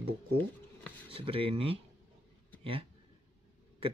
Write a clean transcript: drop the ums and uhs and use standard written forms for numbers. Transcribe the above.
Buku seperti ini ya.